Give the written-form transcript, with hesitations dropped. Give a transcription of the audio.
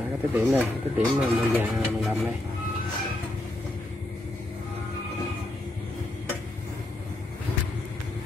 Cái tích điểm đây, tích điểm bằng vàng bằng đồng đây.